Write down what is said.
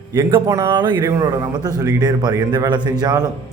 எங்கே போனாலும் இறைவனோட நாமத்தை சொல்லிக்கிட்டே இருப்பார், எந்த வேலை செஞ்சாலும்.